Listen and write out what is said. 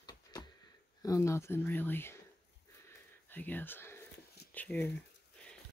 Oh, nothing really, I guess. Chair.